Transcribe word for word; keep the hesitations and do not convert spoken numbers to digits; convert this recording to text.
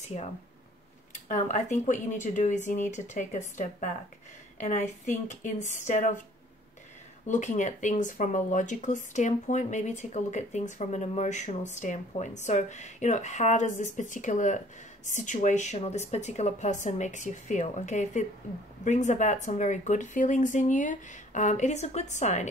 Here. Um, I think what you need to do is you need to take a step back. And I think instead of looking at things from a logical standpoint, maybe take a look at things from an emotional standpoint. So, you know, how does this particular situation or this particular person makes you feel? Okay, if it brings about some very good feelings in you, um, it is a good sign.